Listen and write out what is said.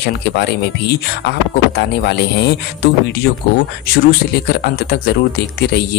के बारे में भी आपको बताने वाले हैं, तो वीडियो को शुरू से लेकर अंत तक ज़रूर देखते रहिए।